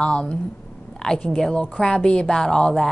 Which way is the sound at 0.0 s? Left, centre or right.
Left.